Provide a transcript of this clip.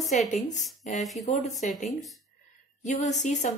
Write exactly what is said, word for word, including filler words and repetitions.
Settings, if you go to settings, you will see some.